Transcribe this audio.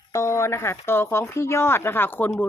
ตอนะคะตอของพี่ยอดนะคะ คนบุ